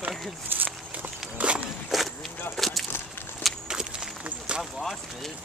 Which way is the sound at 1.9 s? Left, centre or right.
Centre.